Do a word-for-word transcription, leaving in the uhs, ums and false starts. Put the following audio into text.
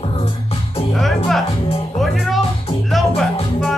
Heupen. Body roll. Lopen.